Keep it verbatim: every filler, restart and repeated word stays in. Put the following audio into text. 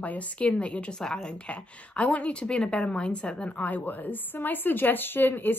By your skin that you're just like, I don't care. I want you to be in a better mindset than I was. So my suggestion is